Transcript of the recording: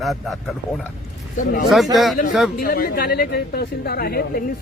दाखल होणार. साहेब, निलंबित झालेले जे तहसीलदार आहेत त्यांनी.